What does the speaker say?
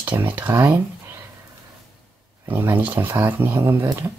Mit rein, wenn ich mal nicht den Faden hängen würde.